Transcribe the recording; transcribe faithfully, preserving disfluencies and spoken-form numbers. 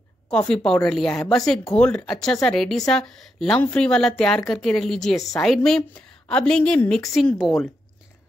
Coffee powder लिया है। बस एक घोल अच्छा सा रेडी सा लम फ्री वाला तैयार करके रख लीजिए साइड में। अब लेंगे मिक्सिंग बोल।